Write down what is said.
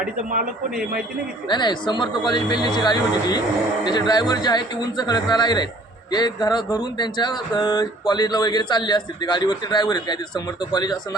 गाडीचा मालक कोण आहे माहिती नाही घेतली? नाही, समर्थ कॉलेज बेल्लीची गाडी होती ती. त्याचे ड्रायव्हर जे आहेत ते उंच खडकला आहेत. ते घरून त्यांच्या कॉलेजला वगैरे चालले असतील. ते गाडीवरती ड्रायव्हर आहेत काहीतरी, समर्थ कॉलेज असं.